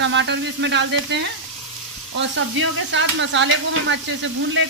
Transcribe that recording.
टमाटर भी इसमें डाल देते हैं और सब्जियों के साथ मसाले को हम अच्छे से भून लेते।